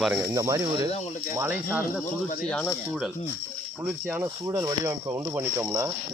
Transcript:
பாருங்க, இந்த மாதிரி ஒரு மலை சார்ந்த குளிர்ச்சியான சூழல் வடிவமைப்பை உண்டு பண்ணிட்டோம்னா.